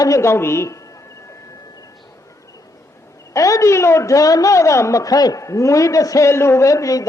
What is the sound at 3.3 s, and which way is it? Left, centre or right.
A woman's voice, left.